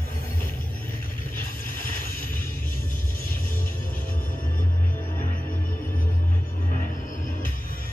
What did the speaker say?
(no speech)